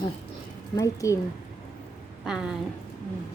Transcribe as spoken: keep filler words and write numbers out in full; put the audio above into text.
ไม่กิน ปลา